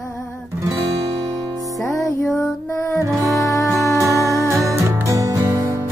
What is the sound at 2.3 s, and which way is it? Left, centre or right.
Female singing, left.